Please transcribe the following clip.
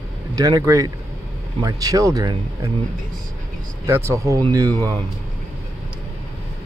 Denigrate my children, and that's a whole new